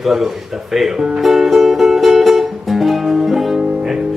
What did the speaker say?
Algo que está feo.